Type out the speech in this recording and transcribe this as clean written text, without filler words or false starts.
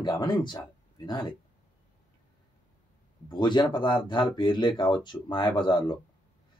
గమనించాలి, వినాలి. భోజన పదార్థాల పేర్లే కావచ్చు మాయాబజార్లో.